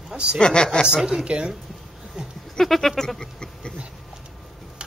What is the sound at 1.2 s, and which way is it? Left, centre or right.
Speech, right.